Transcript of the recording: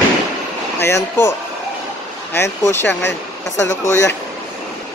Ayan po. Ayan po siya ngayon, kasalukuyan.